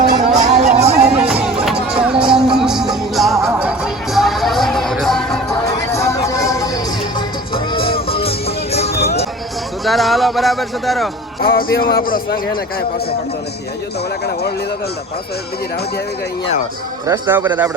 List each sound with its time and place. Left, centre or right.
0.0 s a sound: right
1.3 s music: centre; by 8.9 s left
9.8 s speech: centre
11.3 s speech: left
17.1 s a man's voice: centre